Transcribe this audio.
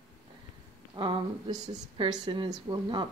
This person will not